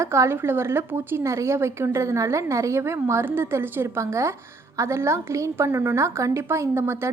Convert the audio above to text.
காலிஃப்ளவரில் பூச்சி நிறைய வைக்குன்றதுனால நிறையவே மருந்து தெளிச்சிருப்பாங்க. அதெல்லாம் க்ளீன் பண்ணணுன்னா கண்டிப்பாக இந்த மெத்தட்.